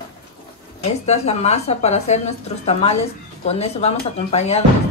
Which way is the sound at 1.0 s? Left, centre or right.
Centre.